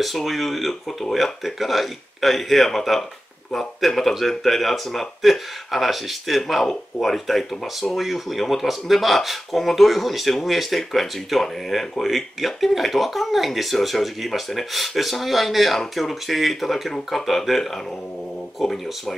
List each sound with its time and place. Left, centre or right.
0.0 s speech: centre